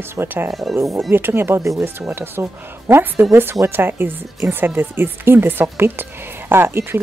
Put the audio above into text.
Wastewater, we are talking about the wastewater. So once the wastewater is inside this, is in the Soakpit, it will